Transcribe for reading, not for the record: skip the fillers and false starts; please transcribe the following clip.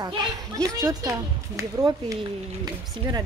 Есть четко в Европе и Всемирной.